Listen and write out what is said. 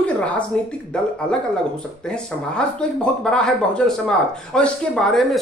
राजनीतिक दल अलग अलग हो सकते हैं, समाज तो एक बहुत बड़ा है बहुजन समाज, और इसके बारे में।